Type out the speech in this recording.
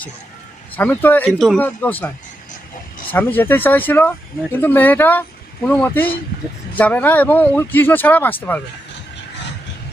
স্বামীর তো দোষ নাই, স্বামী যেতে চাইছিল, কিন্তু মেয়েটা কোনো মতেই যাবে না এবং ওই কৃষ্ণ ছাড়া বাঁচতে পারবে না।